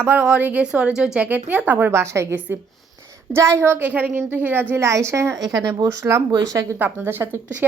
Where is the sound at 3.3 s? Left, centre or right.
Right.